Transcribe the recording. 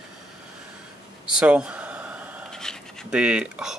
So the